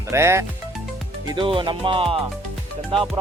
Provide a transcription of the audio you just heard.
ಅಂದರೆ ಇದು ನಮ್ಮ ಚಂದಾಪುರ.